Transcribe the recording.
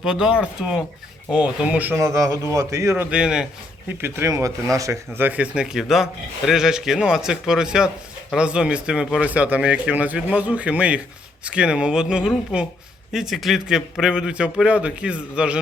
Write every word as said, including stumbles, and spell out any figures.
Господарство. О, тому що треба годувати і родини, і підтримувати наших захисників. Да? Рижачки. Ну, а цих поросят разом із тими поросятами, які в нас від мазухи, ми їх скинемо в одну групу, і ці клітки приведуться в порядок і заженемо.